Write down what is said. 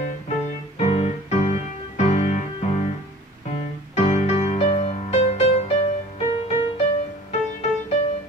(no speech)